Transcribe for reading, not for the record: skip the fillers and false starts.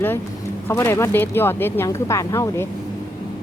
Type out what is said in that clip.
เลย เขาบ่ได้มาเด็ดยอดเด็ดหยังคือบ้านเฮาเด้